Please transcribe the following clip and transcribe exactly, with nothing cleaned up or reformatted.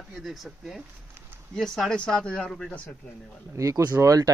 आप ये देख सकते हैं, ये साढ़े सात हजार रुपए का सेट रहने वाला है। ये कुछ रॉयल।